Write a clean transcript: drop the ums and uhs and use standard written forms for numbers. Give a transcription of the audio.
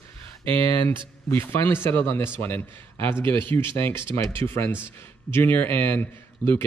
And we finally settled on this one, and I have to give a huge thanks to my two friends, Junior and Lucas.